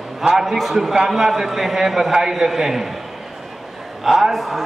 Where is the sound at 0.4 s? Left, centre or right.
Centre.